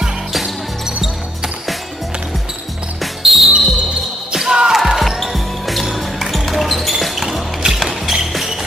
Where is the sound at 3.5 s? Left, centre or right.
Right.